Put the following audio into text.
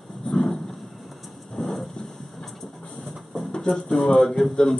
Just to give them.